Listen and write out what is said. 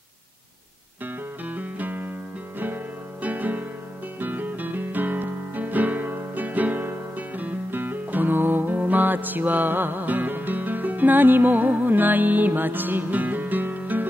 この街は何もない街。